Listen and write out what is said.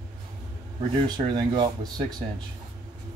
reducer and then go up with 6-inch.